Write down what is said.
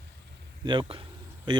যাই হোক। ওই।